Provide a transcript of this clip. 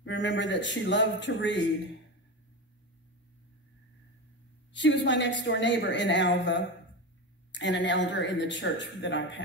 Remember that she loved to read. She was my next door neighbor in Alva and an elder in the church that I